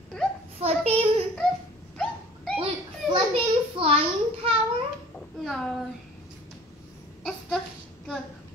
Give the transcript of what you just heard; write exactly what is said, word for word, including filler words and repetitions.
Flipping, flipping flying power? No. It's just the.